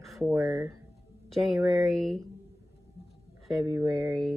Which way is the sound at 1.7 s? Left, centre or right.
Centre.